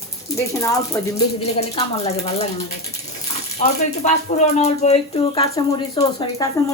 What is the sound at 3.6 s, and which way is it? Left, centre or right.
Speech, left.